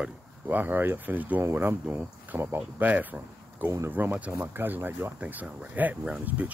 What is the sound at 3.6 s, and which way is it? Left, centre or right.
Speech, right.